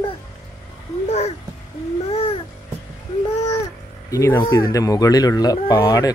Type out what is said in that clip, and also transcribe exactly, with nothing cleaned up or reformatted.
ഇനി നമുക്ക് ഇതിന്റെ മുകളിലുള്ള പാട.